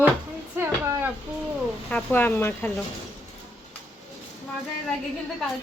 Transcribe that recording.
আবার আপু। আপু আম্মা খালো। মজাই লাগে কিন্তু।